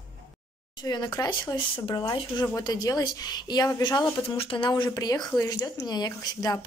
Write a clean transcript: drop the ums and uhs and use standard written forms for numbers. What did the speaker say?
Все, я накрасилась, собралась, уже вот оделась. И я побежала, потому что она уже приехала и ждет меня. Я, как всегда,